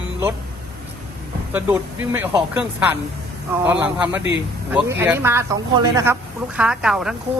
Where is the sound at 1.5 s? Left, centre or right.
Centre.